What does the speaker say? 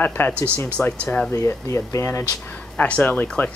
iPad 2 seems like to have the advantage. Accidentally clicked.